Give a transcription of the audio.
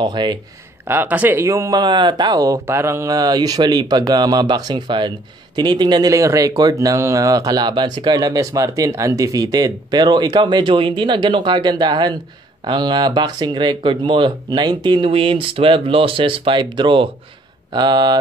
Okay. Kasi yung mga tao, parang usually pag mga boxing fan, tinitingnan nila yung record ng kalaban. Si Carl Jammes Martin, undefeated. Pero ikaw medyo hindi na ganun kagandahan ang boxing record mo. 19 wins, 12 losses, 5 draw.